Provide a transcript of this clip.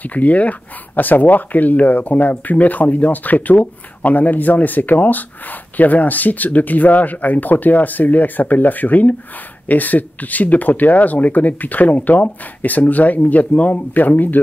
Particulière, à savoir qu'on a pu mettre en évidence très tôt, en analysant les séquences, qu'il y avait un site de clivage à une protéase cellulaire qui s'appelle la furine. Et ce site de protéase, on les connaît depuis très longtemps, et ça nous a immédiatement permis